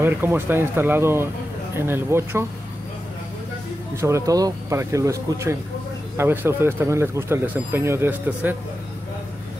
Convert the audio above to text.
A ver cómo está instalado en el bocho y sobre todo para que lo escuchen, a ver si a ustedes también les gusta el desempeño de este set.